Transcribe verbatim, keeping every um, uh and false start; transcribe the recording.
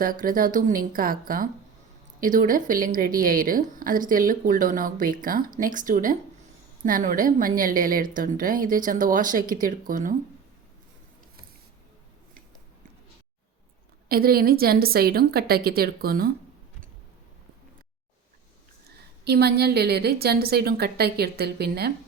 ಹಾಕ್ರದು ಅದು ನಿಂಕ ಹಾಕ. ಇದೂಡ filling ready ಆಯಿರು. ಅದ್ರ ತೆಲ್ಲ ಕೂಲ್ ಡೌನ್ ಆಗಬೇಕಾ. ನೆಕ್ಸ್ಟ್ ಕೂಡ ನಾನೋಡೆ ಮഞ്ഞളുടെ ഇല എടുത്തോಂಡ್ರೆ ಇದು ಚಂದ ವಾಶ್ ಹಾಕಿ ತಿಡ್ಕೊನು. ಇದ್ರ ಏನು ಜಂಡ್ ಸೈಡು ಕಟ್ಟಾಕಿ ತಿಡ್ಕೊನು. ಈ ಮഞ്ഞളുടെ ಎಲೆ ಜಂಡ್ ಸೈಡು ಕಟ್ಟಾಕಿ ಇರ್ತಲ್ಲ ಪಿನ್ನೆ.